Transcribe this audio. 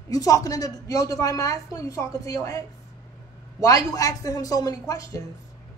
You talking to your divine masculine? You talking to your ex? Why are you asking him so many questions?